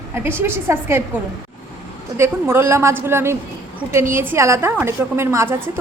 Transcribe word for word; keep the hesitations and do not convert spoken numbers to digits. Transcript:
আর বেশি বেশি সাবস্ক্রাইব করুন। তো দেখুন, মোরল্লা মাছগুলো আমি ফুটে নিয়েছি আলাদা, অনেক রকমের মাছ আছে তো।